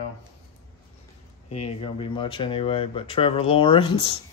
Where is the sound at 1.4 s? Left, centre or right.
Left.